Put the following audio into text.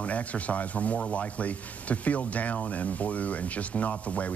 Exercise, we're more likely to feel down and blue and just not the way we